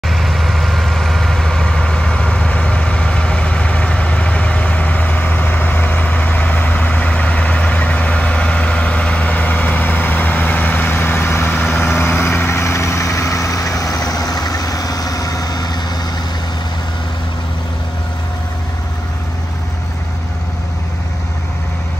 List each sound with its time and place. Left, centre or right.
0.1 s vehicle: centre; by 15.8 s left